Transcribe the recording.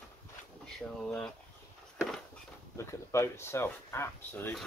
We shall look at the boat itself. Absolutely.